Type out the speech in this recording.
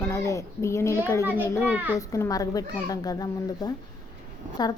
అదే బియ్యం నీళ్ళు కడిగిన నీళ్ళు పోసుకుని మరగబెట్టుకుంటాం కదా ముందుగా. తర్వాత.